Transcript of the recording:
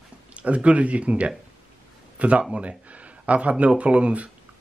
As good as you can get for that money. I've had no problems.